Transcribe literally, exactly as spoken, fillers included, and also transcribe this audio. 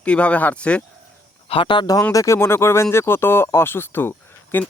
কিভাবে হাঁটছে। হাঁটার ঢং দেখে মনে করবেন যে কত অসুস্থ, কিন্তু।